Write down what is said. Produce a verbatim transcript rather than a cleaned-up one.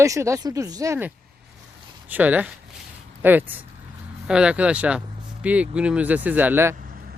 Şurada sürdürürüz yani. Şöyle. Evet. Evet arkadaşlar, bir günümüzde sizlerle.